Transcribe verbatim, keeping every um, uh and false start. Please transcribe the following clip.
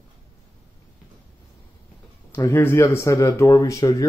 And here's the other side of that door we showed you.